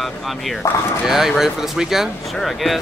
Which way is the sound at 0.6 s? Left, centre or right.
Left.